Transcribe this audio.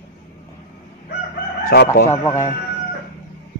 Sapa? Pak sapa kae?